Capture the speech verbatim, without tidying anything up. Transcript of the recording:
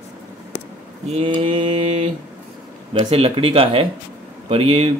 ये वैसे लकड़ी का है, पर ये।